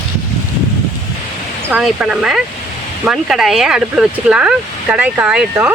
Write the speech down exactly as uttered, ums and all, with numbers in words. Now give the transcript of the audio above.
வாங்க, இப்போ நம்ம மண் கடாயை அடுப்பில் வச்சுக்கலாம். கடாய் காயட்டும்.